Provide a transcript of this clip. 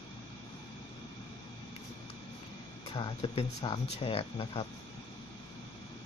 ขาจะเป็น3แฉกนะครับ